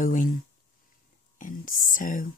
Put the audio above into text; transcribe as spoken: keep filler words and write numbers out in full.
Going. And so.